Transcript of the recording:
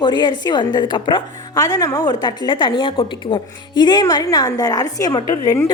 பொரியரிசி வந்ததுக்கப்புறம் அதை நம்ம ஒரு தட்டில் தனியாக கொட்டிக்குவோம். இதே மாதிரி நான் அந்த அரிசியை மட்டும் 2